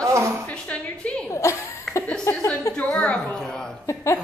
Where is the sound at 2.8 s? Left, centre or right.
Centre.